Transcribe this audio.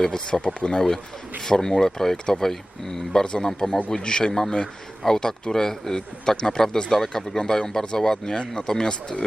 Województwa popłynęły w formule projektowej, bardzo nam pomogły. Dzisiaj mamy auta, które tak naprawdę z daleka wyglądają bardzo ładnie, natomiast